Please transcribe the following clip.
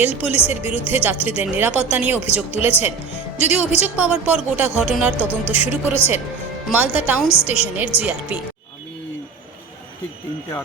Rail পুলিশের বিরুদ্ধে যাত্রীদের নিরাপত্তা নিয়ে অভিযোগ তুলেছেন। যদিও অভিযোগ পাওয়ার পর গোটা ঘটনার তদন্ত শুরু করেছেন মালদা টাউন স্টেশনের জিআরপি। আমি ঠিক 3টে।